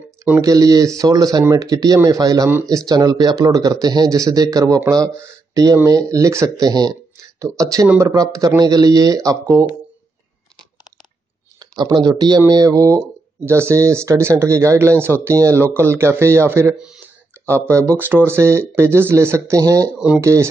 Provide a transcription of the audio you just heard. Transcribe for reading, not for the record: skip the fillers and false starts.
उनके लिए solved assignment की TMA file हम इस चैनल पे अपलोड करते हैं, जिसे देखकर वो अपना TMA लिख सकते हैं। तो अच्छे नंबर प्राप्त करने के लिए आपको अपना जो TMA है वो जैसे स्टडी सेंटर की गाइडलाइंस होती हैं, लोकल कैफ़े या फिर आप बुक स्टोर से पेजेस ले सकते हैं, उनके।